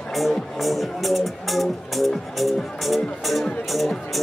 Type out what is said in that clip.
(no speech)